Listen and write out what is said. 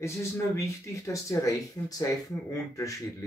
Es ist nur wichtig, dass die Rechenzeichen unterschiedlich